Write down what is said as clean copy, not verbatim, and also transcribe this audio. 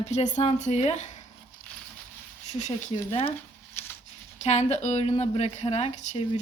Plasentayı şu şekilde kendi ağırlığına bırakarak çeviriyorum.